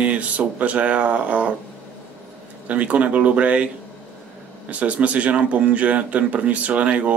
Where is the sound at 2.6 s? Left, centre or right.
Right.